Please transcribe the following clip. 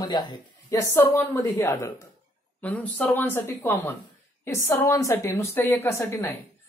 आहेत, या सर्वांमध्ये हे आढळतं. म्हणून सर्वांसाठी कॉमन, हे सर्वांसाठी, नुसत्या एकासाठी नाही.